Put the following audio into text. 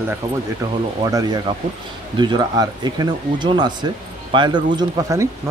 দেখাবো, যেটা হলো অর্ডারিয়া কাপড় দুই জোড়া। আর এখানে ওজন আছে, পায়েলটার ওজন কথা নেই।